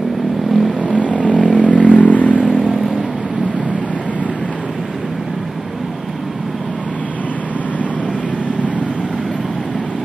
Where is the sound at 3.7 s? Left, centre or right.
Left.